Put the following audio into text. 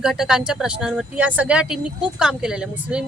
घटकांच्या प्रश्नांवरती या सगळ्या टीमनी खूप काम केलेलं आहे. मुस्लिम.